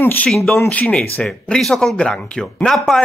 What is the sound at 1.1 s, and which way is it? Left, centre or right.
Speech, centre.